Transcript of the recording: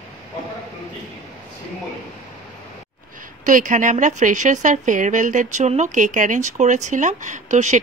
কথাটা প্রতীকী, সিম্বলিক। তো এখানে আমরা ফ্রেশার্স আর ফেয়ারওয়েলদের জন্য কেক অ্যারেঞ্জ করেছিলাম। তো সেটা।